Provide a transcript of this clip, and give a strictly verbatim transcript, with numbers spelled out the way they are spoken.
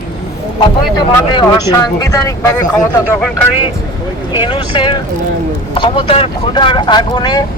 অবৈধভাবে অসাংবিধানিকভাবে ক্ষমতা দখলকারী ইউনূসের ক্ষমতার ক্ষুধার আগুনে।